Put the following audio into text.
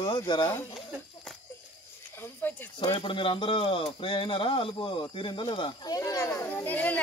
జరా. సో ఇప్పుడు మీరు అందరూ ఫ్రీ అయినారా? అలుపు తీరిందా లేదా?